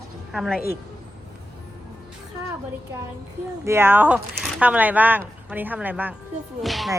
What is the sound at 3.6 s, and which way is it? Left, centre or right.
A woman's voice, centre.